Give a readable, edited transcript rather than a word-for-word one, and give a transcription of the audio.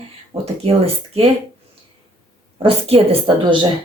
Отакі листки. Розкидиста дуже.